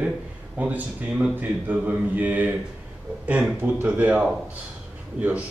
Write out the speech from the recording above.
Onda ćete imati da vam je n puta V out još.